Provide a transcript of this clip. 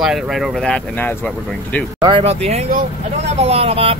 Slide it right over that, and that is what we're going to do. Sorry about the angle. I don't have a lot of options.